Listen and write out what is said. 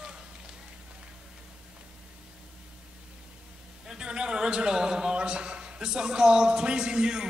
Gonna do another original of ours. This is something called Pleasing You.